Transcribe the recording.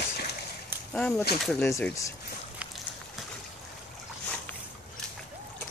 I'm looking for lizards.